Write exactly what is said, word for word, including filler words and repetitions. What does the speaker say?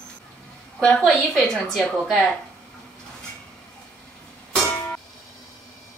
关火一分钟，揭锅盖。